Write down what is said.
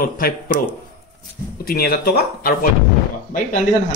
Note 5 প্ৰ' 3000 টকা আৰু 3500 টকা। বাকী কণ্ডিশ্যন।